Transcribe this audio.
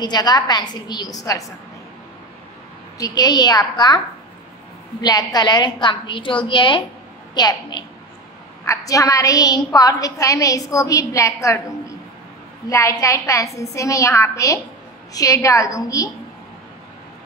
की जगह पेंसिल भी यूज़ कर सकते हैं। ठीक है, ये आपका black colour complete हो गया है कैप में। अब जो हमारे ये इंक पॉट लिखा है मैं इसको भी ब्लैक कर दूंगी। Light light pencil से मैं यहाँ पे शेड डाल दूंगी।